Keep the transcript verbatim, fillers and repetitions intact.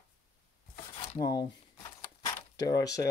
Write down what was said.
Well, dare I say,